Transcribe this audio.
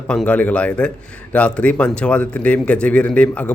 പങ്കാളികളായത്. രാത്രി പഞ്ചവാദ്യത്തിന്റെയും ഗജവീരന്റെയും.